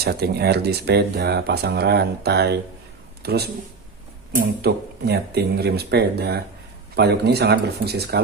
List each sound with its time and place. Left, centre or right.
0.0 s speech: right
3.2 s a sound: right
4.6 s speech: right